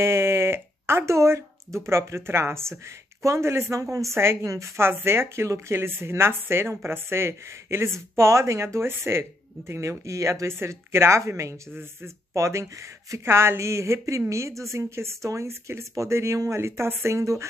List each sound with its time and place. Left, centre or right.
0.0 s a woman's voice: right